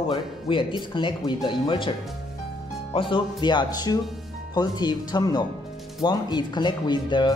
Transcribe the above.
Will disconnect with the inverter. Also, there are two positive terminals. One is connected with the